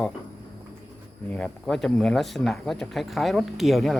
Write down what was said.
นี่ครับก็จะเหมือนลักษณะก็จะคล้ายๆ รถเกี่ยวเนี่ยแหละ